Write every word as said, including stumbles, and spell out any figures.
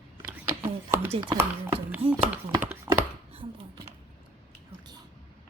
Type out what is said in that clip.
네, 방제 처리를 좀 해주고 한번 이렇게.